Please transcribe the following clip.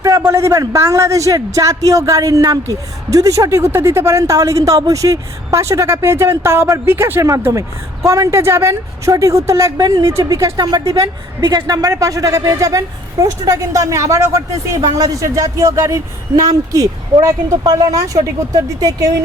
আপনারা বলে দিবেন বাংলাদেশের জাতীয় গাড়ির নাম কি। যদি সঠিক উত্তর দিতে পারেন তাহলে কিন্তু অবশ্যই 500 টাকা পেয়ে যাবেন, তাও আবার বিকাশের মাধ্যমে। কমেন্টে যাবেন, সঠিক উত্তর লিখবেন, নিচে বিকাশ নাম্বার দিবেন, বিকাশ নাম্বারে 500 টাকা পেয়ে যাবেন। প্রশ্নটা কিন্তু আমি আবারও করতেছি, বাংলাদেশের জাতীয় গাড়ির নাম কি? ওরা কিন্তু পারলো না সঠিক উত্তর দিতে, কেউই।